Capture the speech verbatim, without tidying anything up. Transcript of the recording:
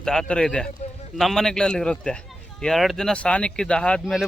ಆ ಥರ ಇದೆ. ನಮ್ಮ ಮನೆಗಳಲ್ಲಿ ಇರುತ್ತೆ. ಎರಡು ದಿನ ಸಾನಿಕ್ಕಿದ್ದ ಆದಮೇಲೆ.